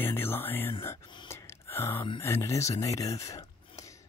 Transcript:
Dandelion, and it is a native.